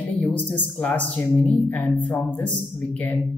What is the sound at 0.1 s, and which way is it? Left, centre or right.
A man's voice, centre.